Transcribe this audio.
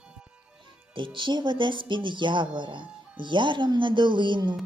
Тече вода з-під явора, яром на долину.